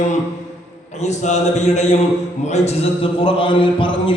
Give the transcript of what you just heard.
ഈസാ നബിയുടെയും മുഅ്ജിസത്ത് ഖുർആനിൽ പറഞ്ഞില്ല.